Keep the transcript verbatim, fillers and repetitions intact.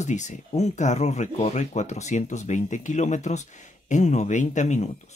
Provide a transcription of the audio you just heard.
Dice, un carro recorre cuatrocientos veinte kilómetros en noventa minutos.